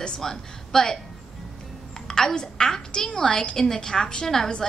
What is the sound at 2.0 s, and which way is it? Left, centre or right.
A woman's voice, centre.